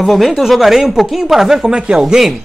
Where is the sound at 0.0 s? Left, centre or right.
Centre.